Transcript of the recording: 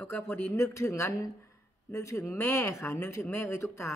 แล้วก็พอดีนึกถึงแม่ค่ะ นึกถึงแม่เอื้อยตุ๊กตา